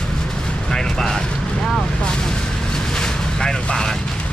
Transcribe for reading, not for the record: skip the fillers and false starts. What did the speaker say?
来200来。好酸哦。来200来。